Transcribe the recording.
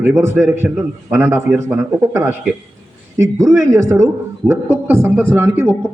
Reverse డైరెక్షన్లో 1.5 years ఒక్కొక్క రాశికే. ఈ గురువు ఏం చేస్తాడు? ఒక్కొక్క సంవత్సరానికి ఒక్కొక్క